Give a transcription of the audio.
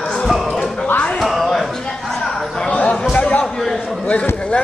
ไป เจ้าเยา เวยขึ้นแข็งแรง